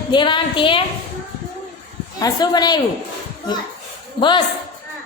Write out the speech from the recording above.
દેવાંગ, તે હા શું બનાવ્યું? બસ.